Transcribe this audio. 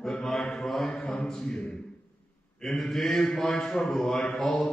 Let my cry come to you. In the day of my trouble I call.